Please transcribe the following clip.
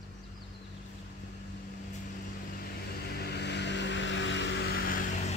(no speech)